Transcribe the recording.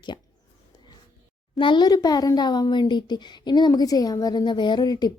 നല്ലൊരു പാരന്റ് ആവാൻ വേണ്ടിയിട്ട് ഇനി നമുക്ക് ചെയ്യാൻ പറ്റുന്ന വേറൊരു ടിപ്പ്.